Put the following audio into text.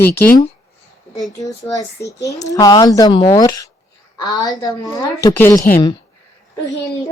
Seeking The Jews were seeking all the more all the more to kill him. To kill.